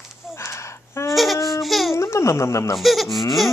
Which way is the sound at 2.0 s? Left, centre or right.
Left.